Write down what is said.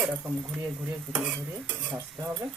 এরকম ঘুরিয়ে ঘুরিয়ে ঘুরিয়ে ঘুরিয়ে ভাজতে হবে।